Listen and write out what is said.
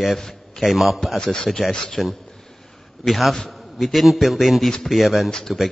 came up as a suggestion. We didn't build in these pre-events to begin.